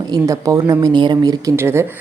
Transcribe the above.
இந்த பௌர்ணமி நேரம் இருக்கின்றது.